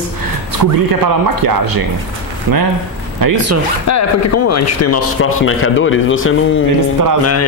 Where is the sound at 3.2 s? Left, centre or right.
Right.